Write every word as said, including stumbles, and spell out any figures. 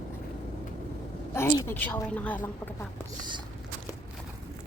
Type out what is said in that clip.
Ay, take shower na nga lang pagkatapos.